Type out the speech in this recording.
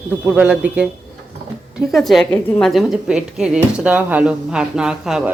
দুপুরবেলার দিকে। ঠিক আছে, এক একদিন মাঝে মাঝে পেটকে রেস্ট দেওয়া ভালো, ভাত না খাওয়া।